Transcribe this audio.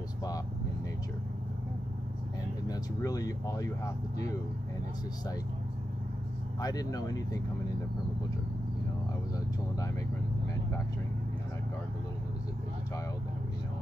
Spot in nature. And that's really all you have to do. And it's just like, I didn't know anything coming into permaculture. You know, I was a tool and die maker in manufacturing, you know, and I'd gardened a little as a child, and you know,